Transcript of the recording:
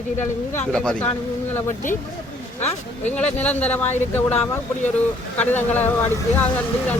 சீரழிஞ்சு அங்கே காணி பூமிகளை பற்றி எங்களை நிரந்தரமாக இருக்க விடாமல் இப்படி ஒரு கடிதங்களை அடித்து அதை.